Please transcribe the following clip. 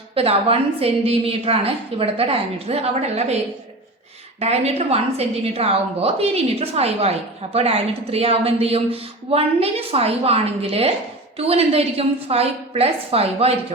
ഇപ്പോൾ ഇതാ 1 സെൻറ്റിമീറ്റർ ആണ് ഇവിടുത്തെ ഡയമീറ്റർ. അവിടെയുള്ള ഡയമീറ്റർ 1 സെൻറ്റിമീറ്റർ ആവുമ്പോൾ പെരിമീറ്റർ 5 ആയി. അപ്പോൾ ഡയമീറ്റർ 3 ആവുമ്പോൾ എന്ത് ചെയ്യും? 1-ന് 5 ആണെങ്കിൽ 2-ന് എന്തായിരിക്കും? 5 + 5 ആയിരിക്കും.